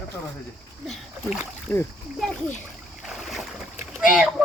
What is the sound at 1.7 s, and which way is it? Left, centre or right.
Speech, centre.